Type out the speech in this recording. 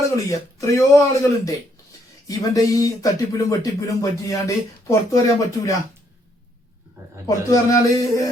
ആളുകൾ, എത്രയോ ആളുകളുണ്ട്. ഇവന്റെ ഈ തട്ടിപ്പിലും വെട്ടിപ്പിലും പറ്റിയാണ്ട് പുറത്തു വരാൻ പറ്റൂല. പുറത്തു പറഞ്ഞാല്.